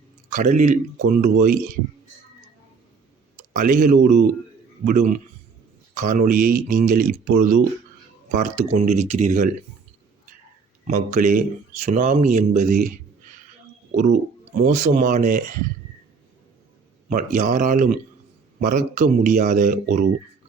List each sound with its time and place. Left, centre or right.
0.3 s speech: right
3.5 s speech: right
10.8 s speech: right
13.9 s speech: right
17.1 s speech: right